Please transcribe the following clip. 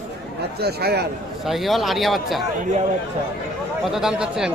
বাচ্চা সায়াল। শাহিওয়াল আরিয়া বাচ্চা। আরিয়া বাচ্চা। কত দাম চাচ্ছিলেন?